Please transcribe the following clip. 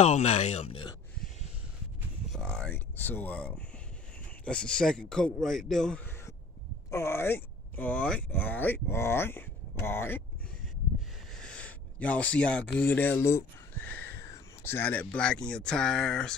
Now I am now. All right, so that's the second coat right there. All right, all right, all right, all right, all right. Y'all see how good that look? See how that black in your tires?